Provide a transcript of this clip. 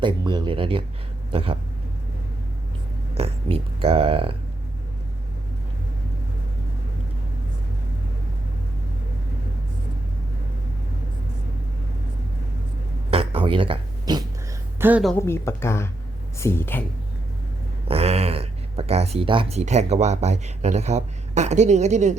เต็มเมืองเลยนะเนี่ยนะครับ มีปากกา เอาอย่างนี้แล้วกัน ถ้าน้องมีปากกาสีแท่ง ปากกาสีด้ามสีแท่งก็ว่าไปนะครับอันที่หนึ่งอันที่หนึ่ง